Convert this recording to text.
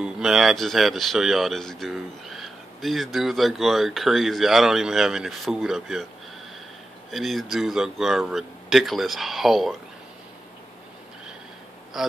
Man, I just had to show y'all this dude. These dudes are going crazy. I don't even have any food up here. And these dudes are going ridiculous hard. I